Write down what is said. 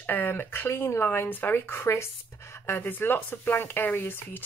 Clean lines, very crisp. There's lots of blank areas for you to